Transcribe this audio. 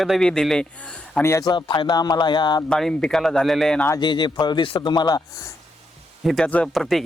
बी दिले आणि याचा फायदा आम्हाला या डाळिंब पिकाला झालेला आहे. आणि आज हे जे फळ दिसतं तुम्हाला, हे त्याचं प्रतीक.